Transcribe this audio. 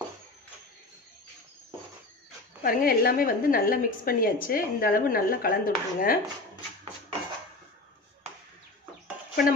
பாருங்க, எல்லாமே வந்து நல்லா மிக்ஸ் பண்ணியாச்சு. இந்த அளவு நல்லா கலந்து விட்டுருங்க. இப்போ நம்ம